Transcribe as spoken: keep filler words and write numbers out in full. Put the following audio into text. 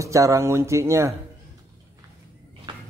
Cara nguncinya.